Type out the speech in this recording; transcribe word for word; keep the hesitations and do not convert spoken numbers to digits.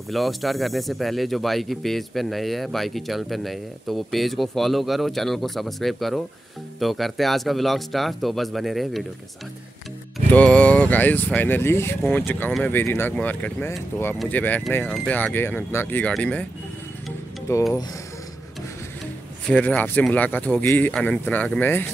Vlog start करने से पहले जो बाइक की पेज पे नए है, बाइक की चैनल पे नए है, तो वो पेज को फॉलो करो, चैनल को सब्सक्राइब करो। तो करते हैं आज का व्लॉग स्टार्ट, तो बस बने रहे वीडियो के साथ। तो गाइस फाइनली पहुंच चुका हूं मैं वेरीनाग मार्केट में। तो अब मुझे बैठना है यहाँ पे आगे अनंतनाग की गाड़ी में, तो फिर आपसे मुलाकात होगी अनंतनाग में।